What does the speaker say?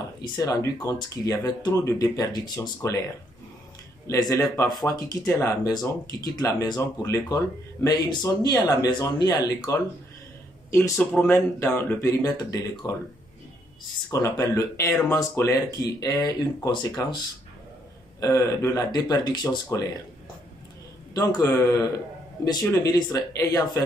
Il s'est rendu compte qu'il y avait trop de déperdition scolaire. Les élèves parfois qui quittaient la maison, qui quittent la maison pour l'école, mais ils ne sont ni à la maison ni à l'école. Ils se promènent dans le périmètre de l'école. C'est ce qu'on appelle le errement scolaire qui est une conséquence de la déperdition scolaire. Donc, monsieur le ministre ayant fait